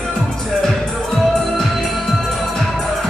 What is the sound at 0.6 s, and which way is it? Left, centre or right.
Music, centre.